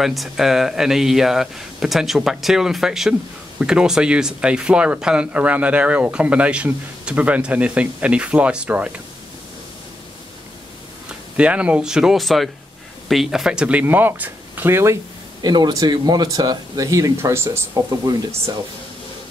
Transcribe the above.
Prevent any potential bacterial infection. We could also use a fly repellent around that area or a combination to prevent any fly strike. The animal should also be effectively marked clearly in order to monitor the healing process of the wound itself.